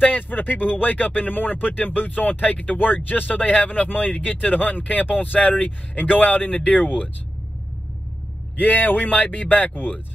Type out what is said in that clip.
Stands for the people who wake up in the morning, put them boots on, take it to work just so they have enough money to get to the hunting camp on Saturday and go out in the deer woods. Yeah, we might be backwoods.